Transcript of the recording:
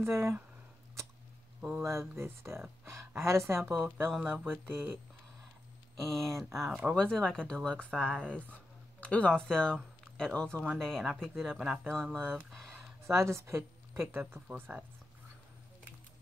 Love this stuff. I had a sample, fell in love with it, and or was it like a deluxe size? It was on sale at Ulta one day, and I picked it up and I fell in love. So I just picked up the full size.